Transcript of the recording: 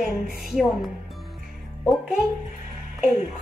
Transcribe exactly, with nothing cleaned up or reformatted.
Atención. Ok? Eyo.